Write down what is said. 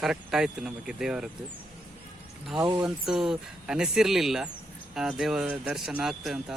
Correct ಆಯಿತು ನಮಗೆ ದೇವರದ್ದು. ನಾವು ಅಂತೂ ಅನಿಸಿರಲಿಲ್ಲ ದೇವರ ದರ್ಶನ ಆಗ್ತದೆ ಅಂತ.